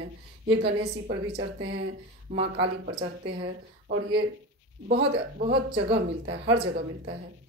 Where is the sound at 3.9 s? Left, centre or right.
Right.